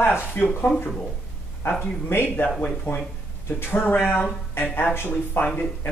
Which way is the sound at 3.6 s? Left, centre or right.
Left.